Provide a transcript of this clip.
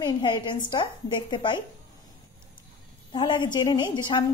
ইনহেরিটেন্সটা দেখতে পাই। তাহলে আগে জেনে নিই যে